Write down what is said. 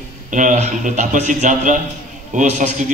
र हाम्रो धापासी जात्रा हो संस्कृति।